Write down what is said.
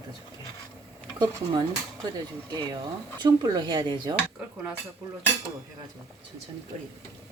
걷어줄게요. 거품은 걷어줄게요. 중불로 해야 되죠. 끓고 나서 불로 중불로 해가지고 천천히 끓이.